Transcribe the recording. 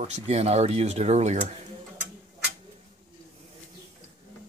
Works again. I already used it earlier.